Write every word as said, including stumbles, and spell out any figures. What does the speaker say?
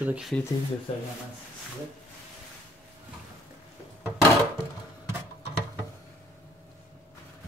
Şuradaki filtreyi göstereceğim ben size.